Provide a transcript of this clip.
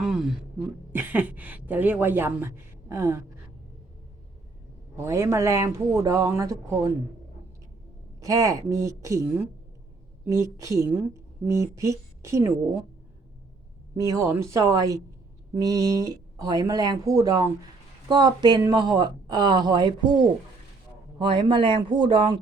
จะเรียกว่ายำ หอยแมลงภู่ดองนะทุกคน แค่มีขิง มีพริกขี้หนู มีหอมซอย มีหอยแมลงภู่ดอง ก็เป็นหอยแมลงภู่ดอง